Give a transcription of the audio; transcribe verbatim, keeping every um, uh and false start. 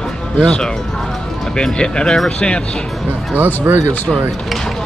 Yeah. So I've been hitting it ever since. Yeah. Well, that's a very good story.